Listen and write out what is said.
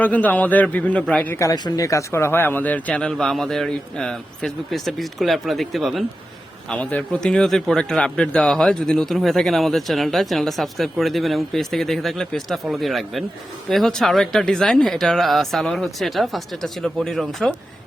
কিন্তু আমাদের বিভিন্ন ব্রাইডের কালেকশন নিয়ে কাজ করা হয়। আমাদের চ্যানেল বা আমাদের ফেসবুক পেজটা ভিজিট করলে আপনারা দেখতে পাবেন আমাদের প্রতিনিয়ত প্রোডাক্টের আপডেট দেওয়া হয়। যদি নতুন হয়ে থাকেন আমাদের চ্যানেলটা সাবস্ক্রাইব করে দিবেন এবং পেজ থেকে দেখে থাকলে পেজটা ফলো দিয়ে রাখবেন। তো এই হচ্ছে আরো একটা ডিজাইন, এটার সালোয়ার হচ্ছে এটা। ফার্স্ট এটা ছিল বডির অংশ।